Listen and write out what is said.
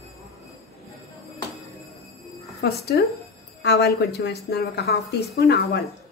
First ఆవాలు కొంచెం వేస్తున్నాను, ఒక half tea spoon ఆవాలు.